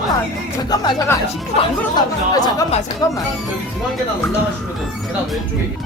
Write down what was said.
잠깐만, 잠깐만. 19금 안 걸었다. 아, 잠깐만, 잠깐만. 여기 중앙 계단 올라가시면 계단 왼쪽에.